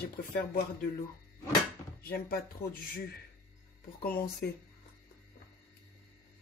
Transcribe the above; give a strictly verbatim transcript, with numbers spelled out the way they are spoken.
Je préfère boire de l'eau. J'aime pas trop de jus pour commencer.